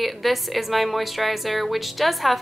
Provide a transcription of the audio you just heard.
This is my moisturizer, which does have